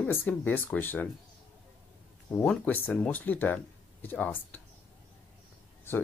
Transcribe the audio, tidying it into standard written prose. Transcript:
Scheme based question, one question mostly time is asked. So